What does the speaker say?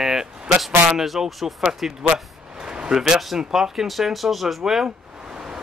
This van is also fitted with reversing parking sensors as well.